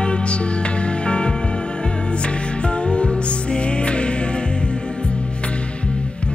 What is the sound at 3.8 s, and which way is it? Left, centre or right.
Music, left.